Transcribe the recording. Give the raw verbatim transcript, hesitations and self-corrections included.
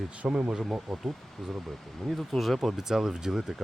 Що ми можемо отут зробити? Мені тут вже пообіцяли вділити.